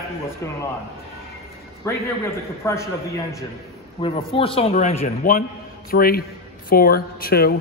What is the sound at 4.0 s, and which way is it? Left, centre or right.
A man's voice, centre.